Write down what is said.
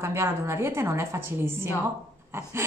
Cambiare ad un ariete non è facilissimo. No.